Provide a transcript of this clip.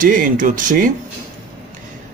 Into 3।